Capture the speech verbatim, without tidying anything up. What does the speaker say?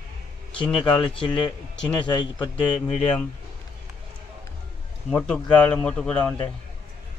చిన్న కావాలి చిల్లి చిన్న సైజు, పెద్ద, మీడియం, మోటు కావాలి మోటు కూడా ఉంటాయి.